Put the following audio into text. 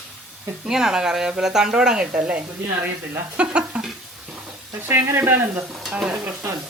ഇങ്ങനാണോ കറിവേപ്പില? തണ്ടോടങ്ങ് ഇട്ടല്ലേ? കുഞ്ഞിന് അറിയത്തില്ല, പക്ഷെ എങ്ങനെ ഇട്ടാലും എന്താ, ഒരു പ്രശ്നമില്ല.